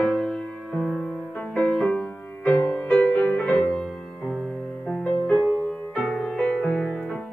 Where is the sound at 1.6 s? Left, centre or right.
Left.